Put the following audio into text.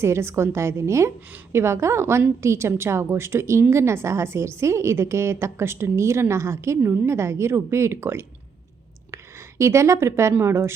ಸೇರಿಸ್ಕೊತಾ ಇದ್ದೀನಿ. ಇವಾಗ 1 ಟೀ ಚಮಚ ಆಗುವಷ್ಟು ಇಂಗನ್ನು ಸಹ ಸೇರಿಸಿ ಇದಕ್ಕೆ ತಕ್ಕಷ್ಟು ನೀರನ್ನು ಹಾಕಿ ನುಣ್ಣದಾಗಿ ರುಬ್ಬಿ ಇಟ್ಕೊಳ್ಳಿ. ಇದೆಲ್ಲ ಪ್ರಿಪೇರ್ ಮಾಡೋ.